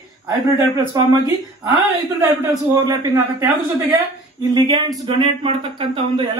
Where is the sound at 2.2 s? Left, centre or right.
Centre.